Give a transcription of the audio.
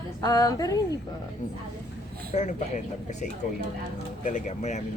Pero hindi po. Pero ano pakiramdam? Kasi ikaw yung talaga maraming